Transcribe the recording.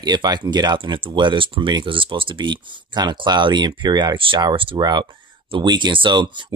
If I can get out there and if the weather's permitting, because it's supposed to be kind of cloudy and periodic showers throughout the weekend. So